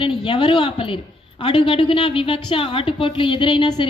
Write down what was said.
ఎవరూ ఆపలేరు. అడుగడుగునా వివక్ష, ఆటుపోట్లు ఎదురైనా సరే.